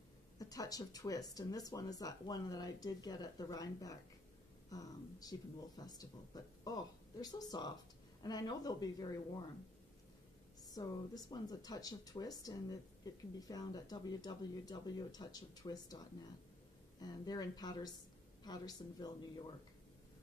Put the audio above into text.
A Touch of Twist, and this one is that one that I did get at the Rhinebeck Sheep and Wool Festival. But oh, they're so soft, and I know they'll be very warm. So this one's A Touch of Twist, and it can be found at www.touchoftwist.net. And they're in Pattersonville, New York.